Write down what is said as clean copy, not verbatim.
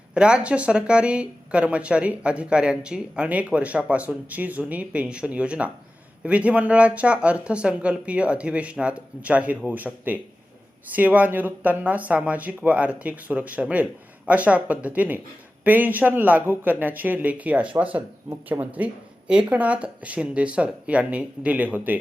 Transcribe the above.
राज्य सरकारी कर्मचारी अधिकाऱ्यांची अनेक वर्षापासूनची जुनी पेन्शन योजना विधिमंडळाच्या अर्थसंकल्पीय अधिवेशनात जाहीर होऊ शकते. सेवानिवृत्तांना सामाजिक व आर्थिक सुरक्षा मिळेल अशा पद्धतीने पेन्शन लागू करण्याचे लेखी आश्वासन मुख्यमंत्री एकनाथ शिंदे सर यांनी दिले होते.